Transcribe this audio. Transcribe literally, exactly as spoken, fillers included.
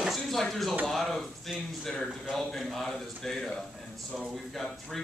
It seems like there's a lot of things that are developing out of this data, and so we've got three.